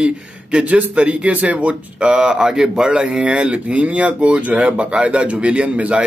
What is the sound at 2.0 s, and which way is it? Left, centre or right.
A man's voice, right.